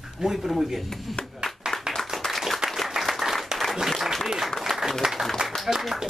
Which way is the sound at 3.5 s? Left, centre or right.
Right.